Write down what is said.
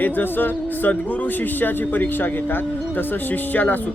जसं सद्गुरू शिष्याची परीक्षा घेतात, तसं शिष्याला सुद्धा.